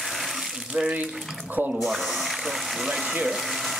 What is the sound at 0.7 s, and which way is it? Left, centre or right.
Speech, right.